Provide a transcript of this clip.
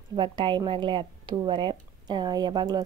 ಇವಾಗ ಟೈಮ್ ಆಗಲೇ 10:30. ಯಾವಾಗಲೂ.